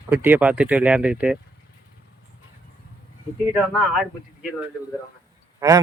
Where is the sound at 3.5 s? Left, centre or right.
Centre.